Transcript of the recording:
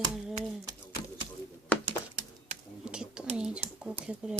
이렇게 했더니 자꾸 개구리.